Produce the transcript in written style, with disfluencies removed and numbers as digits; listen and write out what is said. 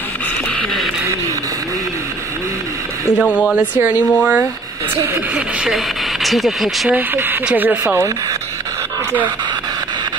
They don't want us here anymore. Take a picture. Take a picture? Do you have your phone? I do.